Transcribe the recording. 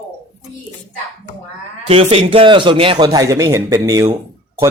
ผู้หญิงจับหัว คือ finger ตรงเนี้ยคนไทยจะไม่เห็นเป็นนิ้ว คน